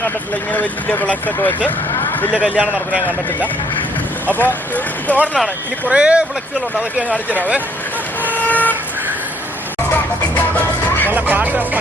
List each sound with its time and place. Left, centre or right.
0.5 s speech: centre
2.3 s a man's voice: centre
4.3 s speech: left
5.8 s a man's voice: centre
8.2 s vehicle: left
9.9 s music: left
11.1 s speech: right